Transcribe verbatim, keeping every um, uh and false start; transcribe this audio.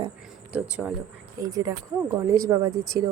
তো চলো, এই যে দেখো গণেশ বাবাজি ছিল।